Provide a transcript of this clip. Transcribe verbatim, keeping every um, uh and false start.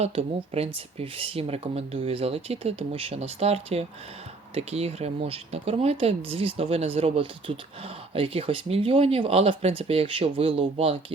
Тому, в принципі, всім рекомендую залетіти, тому що на старті такі ігри можуть накормити. Звісно, ви не зробите тут якихось мільйонів, але, в принципі, якщо ви low банк.